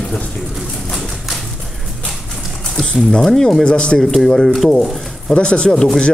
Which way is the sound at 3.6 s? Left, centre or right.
Left.